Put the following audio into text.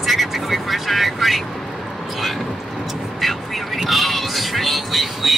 Seconds ago before I started recording. What? That we already Oh, well, we